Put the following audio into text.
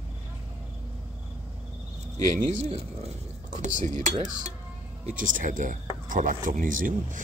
Yeah, New Zealand. I couldn't see the address. It just had the product of New Zealand.